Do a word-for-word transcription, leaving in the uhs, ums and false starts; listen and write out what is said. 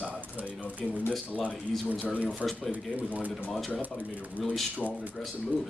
Uh, you know, again, we missed a lot of easy ones early. On first play of the game, we go into Demontre. I thought he made a really strong, aggressive move.